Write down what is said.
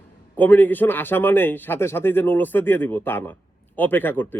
Communication আসা মানেই সাথে সাথেই যে নুলস্তা দিয়ে দিব তা না, অপেক্ষা করতে।